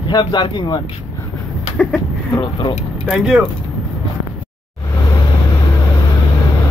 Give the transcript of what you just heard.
Have jerking one. Throw, throw. Thank you.